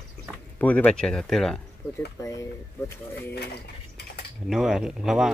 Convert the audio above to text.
Pu thứ bảy trẻ từ là. Pu thứ bảy bút thôi. Nó là.